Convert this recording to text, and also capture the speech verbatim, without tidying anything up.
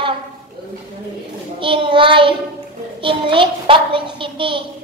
In life in this public city.